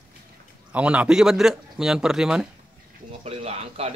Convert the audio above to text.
Anggon napi ké, Badra, punyan pertimané? Bunga paling langka.